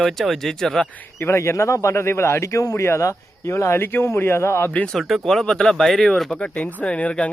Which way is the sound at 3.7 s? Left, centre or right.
Left.